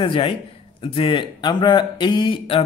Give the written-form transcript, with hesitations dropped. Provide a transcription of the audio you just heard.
যাই যে আমরা এই